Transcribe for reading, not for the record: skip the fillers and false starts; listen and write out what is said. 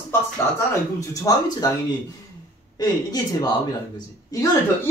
박스 나왔잖아요. 그럼 주춤하겠지 당연히. 예, 이게 제 마음이라는 거지. 이거를 더.